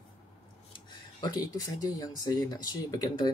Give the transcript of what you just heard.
Okey, itu sahaja yang saya nak share berkaitan.